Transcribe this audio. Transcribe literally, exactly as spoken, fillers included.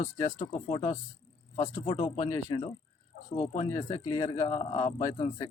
Just ఒక photos, first photo open చేసిండు. So open చేస్తే క్లియర్గా ఆ అబ్బాయితో.